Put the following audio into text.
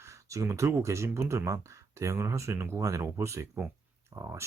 지금은 들고 계신 분들만 대응을 할 수 있는 구간이라고 볼 수 있고,